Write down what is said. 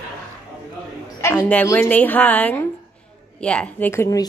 And then when they hung, yeah, they couldn't reach.